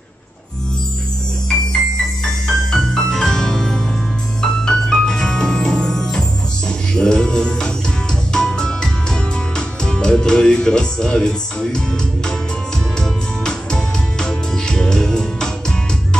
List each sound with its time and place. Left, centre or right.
2.4 s music: centre